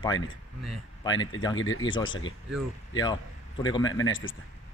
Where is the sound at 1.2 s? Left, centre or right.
Left.